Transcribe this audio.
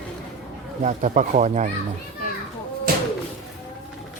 อยากแต่ปลาคอใหญ่นะ แพงโพด